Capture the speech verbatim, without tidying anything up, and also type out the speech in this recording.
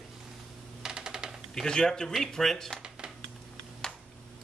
Because you have to reprint.